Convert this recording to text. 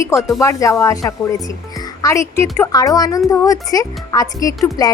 কতবার যাওয়া আসা করেছি। আর একটু একটু আরও আনন্দ হচ্ছে আজকে একটু প্ল্যান।